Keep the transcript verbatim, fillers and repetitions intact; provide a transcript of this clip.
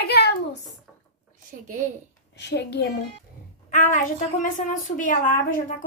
Chegamos! Cheguei. Cheguemos. Ah lá, já tá começando a subir a lava, já tá